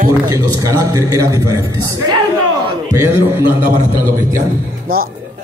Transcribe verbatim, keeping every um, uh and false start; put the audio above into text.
Porque los caracteres eran diferentes. Pedro no andaba arrastrando cristianos. No.